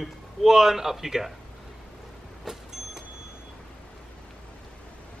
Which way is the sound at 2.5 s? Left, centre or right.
Centre.